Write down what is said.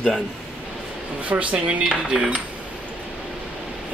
Done. Well, the first thing we need to do